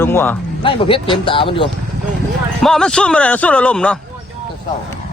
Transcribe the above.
งัว ในบ่เพชรเต็มตามันอยู่ หมอมันสู้มาได้ สู้และล้มเนาะ เศร้า